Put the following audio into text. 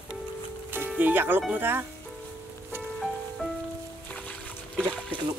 និយាយយ៉ាកលុកនោះតាយ៉ាកលុក។